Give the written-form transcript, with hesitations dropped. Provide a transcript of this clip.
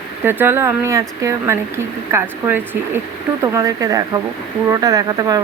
তো চলো আমি আজকে মানে কী কী কাজ করেছি একটু তোমাদেরকে দেখাবো, পুরোটা দেখাতে পারবো।